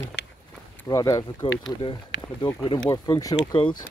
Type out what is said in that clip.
Rather have a coat with a dog with a more functional coat.